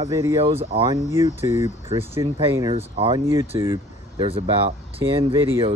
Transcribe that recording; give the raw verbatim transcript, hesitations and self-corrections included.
Videos on YouTube, Christian Painters on YouTube. There's about ten videos.